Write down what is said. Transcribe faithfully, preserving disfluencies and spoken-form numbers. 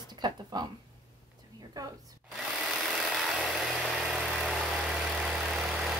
To cut the foam. So here goes.